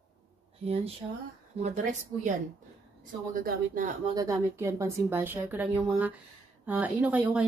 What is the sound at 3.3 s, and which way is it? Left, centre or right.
Speech, right.